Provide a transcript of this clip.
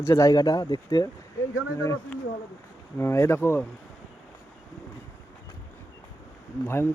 যে জায়গাটা দেখতে। এ দেখো ভয়ঙ্কর।